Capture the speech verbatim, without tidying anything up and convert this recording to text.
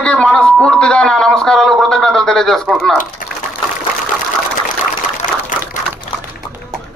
మనస్ఫూర్తిగా నా నమస్కారాలు, కృతజ్ఞతలు తెలియజేసుకుంటున్నాను.